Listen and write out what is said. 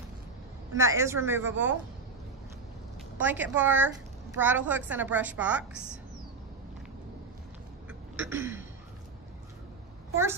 And that is removable. Blanket bar, bridle hooks, and a brush box. Horse